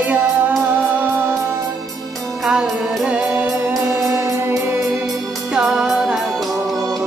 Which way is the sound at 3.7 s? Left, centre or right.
Right.